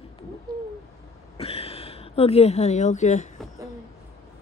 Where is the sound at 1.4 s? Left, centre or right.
Left.